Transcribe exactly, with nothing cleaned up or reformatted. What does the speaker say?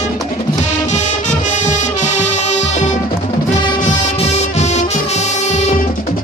(no speech)